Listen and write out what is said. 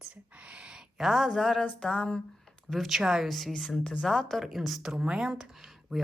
Я зараз там вивчаю свій синтезатор, інструмент, бо я